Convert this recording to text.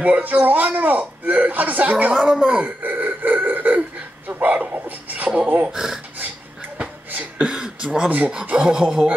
What? Geronimo. Yeah. How does that go? Geronimo. Geronimo. Geronimo.